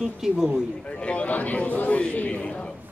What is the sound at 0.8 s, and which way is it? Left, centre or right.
A man's voice, left.